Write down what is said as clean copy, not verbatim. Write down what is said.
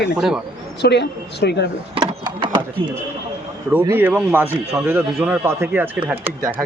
সরিয়ে সরি। আচ্ছা, ঠিক আছে। রবি এবং মাঝি সঞ্জয়দা দুজনের পা থেকে আজকের হ্যাটট্রিক দেখা।